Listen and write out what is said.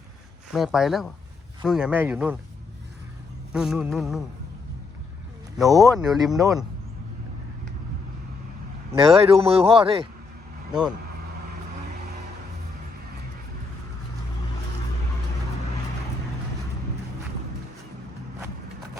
แม่ไปแล้ว นู่นไงแม่อยู่นู่น นู่นนู่นนู่นนู่นโน่นอยู่ริมนู่น เนยดูมือพ่อสินู่น